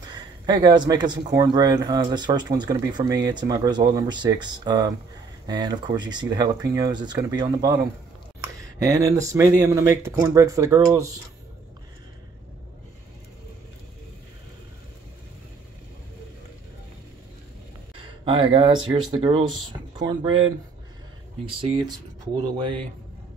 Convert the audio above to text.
Hey guys, making some cornbread. This first one's going to be for me. It's in my Griswold number 6. And of course you see the jalapenos. It's going to be on the bottom. And in the smithy, I'm going to make the cornbread for the girls. Alright guys, here's the girls' cornbread. You can see it's pulled away.